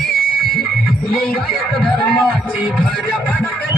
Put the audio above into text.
लिंगायत धर्माची ध्वजा फडकली.